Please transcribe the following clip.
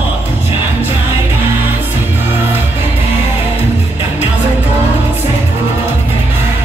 Chàng trai đang sinh thuộc về em, đằng nào rồi cũng sẽ thuộc về.